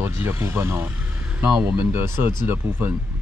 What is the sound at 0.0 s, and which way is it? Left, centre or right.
Speech, right.